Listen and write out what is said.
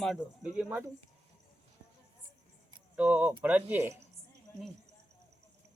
માટો. બીજી માટું તો ભરતજી.